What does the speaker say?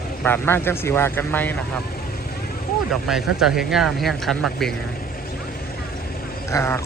บานมาจังสีว่ากันไหมนะครับ โอ้ดอกไม้เขาเจะเฮงงามแห้งคันหมักเบ่ง